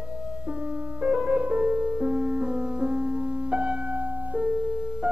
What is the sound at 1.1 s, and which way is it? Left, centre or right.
Music, right.